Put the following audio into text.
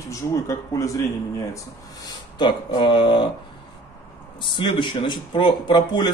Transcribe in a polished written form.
Вживую, как поле зрения меняется. Так, следующее, значит, про поле.